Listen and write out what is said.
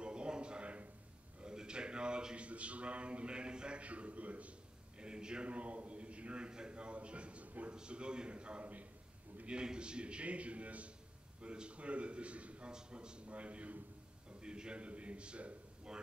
A long time, the technologies that surround the manufacture of goods, and in general, the engineering technologies that support the civilian economy. We're beginning to see a change in this, but it's clear that this is a consequence, in my view, of the agenda being set largely.